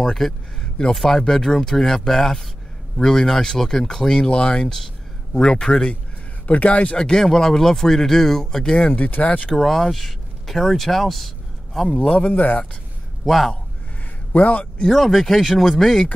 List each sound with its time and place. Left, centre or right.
0.0 s speech: centre
4.2 s speech: left
6.4 s a man's voice: left
7.2 s speech: centre
8.9 s speech: left
9.6 s speech: centre
12.2 s a man's voice: left
13.2 s a man's voice: centre
14.3 s a man's voice: left
14.9 s speech: centre